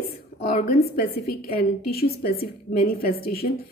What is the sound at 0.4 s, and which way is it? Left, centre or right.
Speech, left.